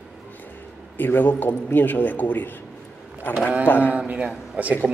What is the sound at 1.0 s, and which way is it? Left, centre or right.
A man's voice, left.